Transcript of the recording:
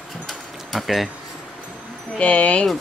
Okay. Okay.